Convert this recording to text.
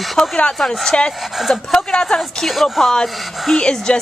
Polka dots on his chest and some polka dots on his cute little paws. He is just